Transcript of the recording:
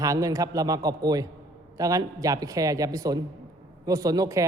หาเงินครับ เรามากอบโกย ดังนั้นอย่าไปแคร์อย่าไปสน no สน no care.